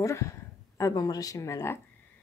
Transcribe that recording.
Albo może się mylę.